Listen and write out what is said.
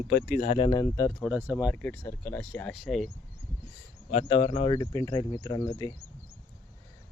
गणपती झाल्यानंतर थोडंसं market circle अशी आशा आहे. वातावरणावर डिपेंड राहील मित्रांनो ते.